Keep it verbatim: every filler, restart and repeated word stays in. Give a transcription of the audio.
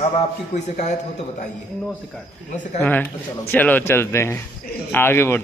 अब आपकी कोई शिकायत हो तो बताइए। नो शिकायत। नो शिकायत। तो चलो चलो चलते हैं आगे बढ़।